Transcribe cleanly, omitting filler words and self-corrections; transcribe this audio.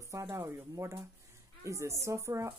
Father or your mother is a sufferer.